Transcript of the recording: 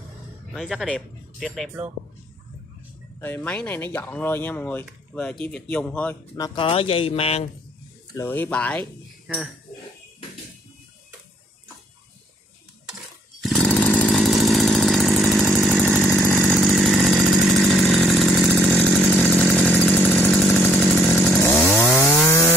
Máy rất là đẹp, tuyệt đẹp luôn. Rồi máy này nó dọn rồi nha mọi người, về chỉ việc dùng thôi. Nó có dây mang, lưỡi bãi ha.